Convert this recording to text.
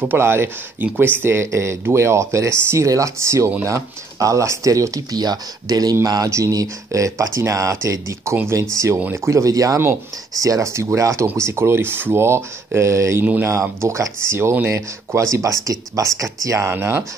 Popolare in queste due opere si relaziona alla stereotipia delle immagini patinate di convenzione. Qui lo vediamo, si è raffigurato con questi colori fluo in una vocazione quasi bascattiana.